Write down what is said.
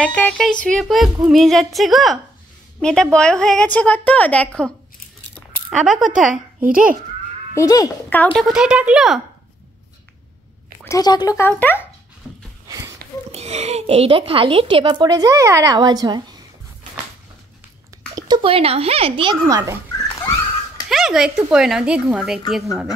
একা একাই শুয়ে পড়ে ঘুমিয়ে যাচ্ছে গো। মেয়েটা বড় হয়ে গেছে কত, দেখো। আবার কোথায়? এই রে, এই রে, কাউটা কোথায় ডাকলো? কোথায় ডাকলো কাউটা? এইটা খালি টেপা পড়ে যায় আর আওয়াজ হয়। একটু পরে নাও, হ্যাঁ, দিয়ে ঘুমাবে। হ্যাঁ গো, একটু পরে নাও, দিয়ে ঘুমাবে, দিয়ে ঘুমাবে।